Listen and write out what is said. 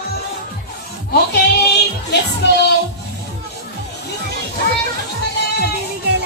Okay, let's go.